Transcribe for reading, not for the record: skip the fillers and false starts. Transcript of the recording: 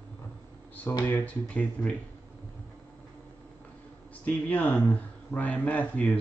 Soleil 2K3. Steve Young, Ryan Matthews,